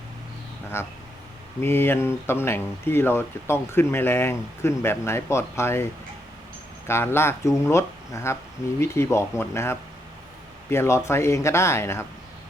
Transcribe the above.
นะครับ มียันตำแหน่งที่เราจะต้องขึ้นแม่แรงขึ้นแบบไหนปลอดภัย การลากจูงรถนะครับ มีวิธีบอกหมดนะครับ เปลี่ยนหลอดไฟเองก็ได้นะครับ